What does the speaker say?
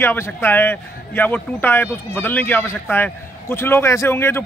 आवश्यकता है, या वो टूटा है तो उसको बदलने की आवश्यकता है। कुछ लोग ऐसे होंगे जो।